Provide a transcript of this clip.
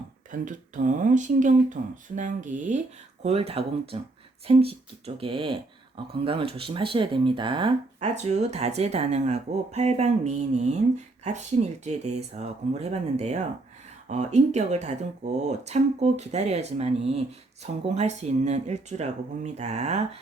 편두통, 신경통, 순환기, 골다공증, 생식기 쪽에 건강을 조심하셔야 됩니다. 아주 다재다능하고 팔방미인인 갑신일주에 대해서 공부를 해봤는데요. 인격을 다듬고 참고 기다려야지만이 성공할 수 있는 일주라고 봅니다.